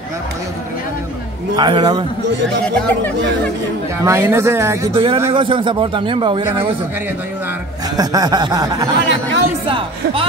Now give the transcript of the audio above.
No ha podido su primera ni uno. Ay, ¿verdad, pues? No, yo tampoco no puedo. Imagínese, aquí tuviera negocio en Salvador también, va, hubiera negocio. Queriendo ayudar. Para la causa.